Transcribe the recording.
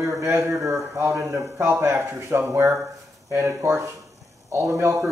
Desert or out in the cow pasture somewhere. And of course, all the milkers.